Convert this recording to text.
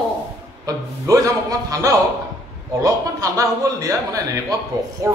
লৈ যাম, অকণমান ঠাণ্ডা হওক, অলপমান ঠাণ্ডা হ'ব দিয়া, মানে এনেকুৱা প্ৰখৰ।